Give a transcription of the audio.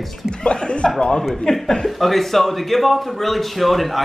What is wrong with you? Okay, so to give off the really chilled and